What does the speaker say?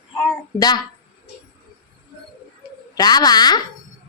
దా, రావా?